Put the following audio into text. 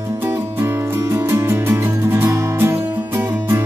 (no speech)